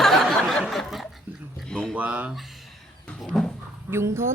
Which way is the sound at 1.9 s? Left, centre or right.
Right.